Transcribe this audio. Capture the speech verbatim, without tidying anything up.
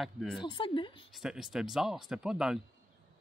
De... Son sac de. C'était c'était bizarre, c'était pas dans le.